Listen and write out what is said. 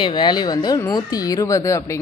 Value வந்து 120 அப்படிங்க.